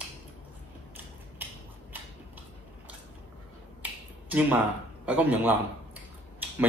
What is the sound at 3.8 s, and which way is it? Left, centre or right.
Finger snapping, centre.